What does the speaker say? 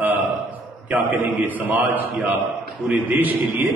क्या कहेंगे, समाज या पूरे देश के लिए।